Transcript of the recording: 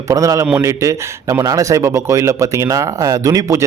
பிறந்தநாளை முன்னிட்டு நம்ம ஞானசாய் பாபா கோயிலில் பார்த்தீங்கன்னா துணி பூஜை.